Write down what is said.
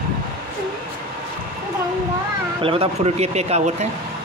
पहले बताओ फ्रूटिया पेय का होते हैं?